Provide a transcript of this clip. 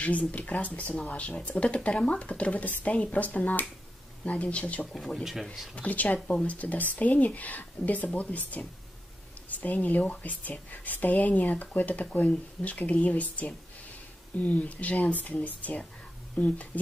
Жизнь прекрасна, все налаживается. Вот этот аромат, который в это состояние просто на один щелчок уводит. Включает полностью, да, состояние беззаботности, состояние легкости, состояние какой-то такой немножко игривости, женственности.